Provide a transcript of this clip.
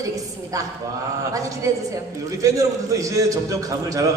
드리겠습니다. 와. 많이 기대해 주세요. 우리 팬 여러분들도 이제 점점 감을 잡아.